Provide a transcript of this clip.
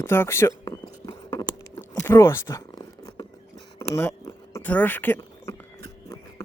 Так все просто. Ну, трошки.